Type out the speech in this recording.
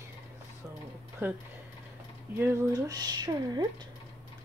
So put your little shirt.